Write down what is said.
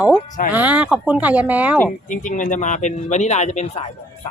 ใช่ ขอบคุณค่ะยายแมว จริงๆมันจะมาเป็นวานิลาจะเป็นสายของ